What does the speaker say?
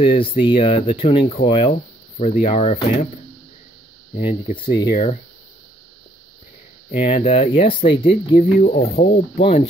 Is the tuning coil for the RFamp, and you can see here. And yes, they did give you a whole bunch.